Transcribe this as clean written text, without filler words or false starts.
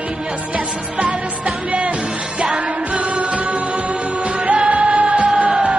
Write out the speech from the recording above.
Niños y a sus padres también. Canguro.